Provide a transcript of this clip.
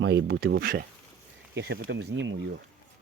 Має бути взагалі. Я ще потім зніму його.